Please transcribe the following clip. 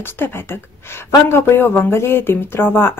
Бодитой байдаг. Ванга буюу Вангелия Димитрова.